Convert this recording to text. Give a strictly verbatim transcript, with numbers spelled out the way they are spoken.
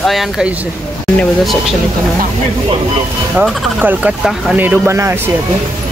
અયાન ખાઈ છે. અન્ય બધા સેક્શન. હા, કલકત્તા અને એનું બનારસી હતું.